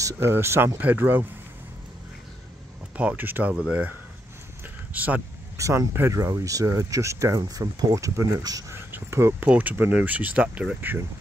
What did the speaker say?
San Pedro. I've parked just over there. San Pedro is just down from Puerto Banús. So Puerto Banús is that direction.